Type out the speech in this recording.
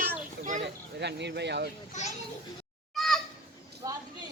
રણવીરભાઈ out.